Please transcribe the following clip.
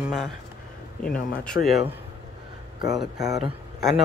My, you know, my trio garlic powder. I know.